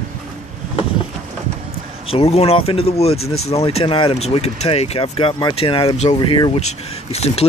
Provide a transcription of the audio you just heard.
So we're going off into the woods, and this is only 10 items we could take. I've got my 10 items over here, which is included.